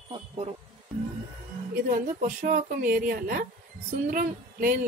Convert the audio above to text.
பார்க்க போகிறோம். இது வந்து புரசைவாக்கம் ஏரியாவில் சுந்தரம் லேனில்.